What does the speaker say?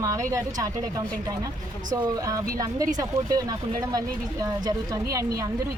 మావయ్య గారు chartered accountant ఆయన. సో వీళ్ళందరి సపోర్ట్ నాకు ఉండడం వల్ల ఇది జరుగుతుంది. అండ్ మీ అందరూ.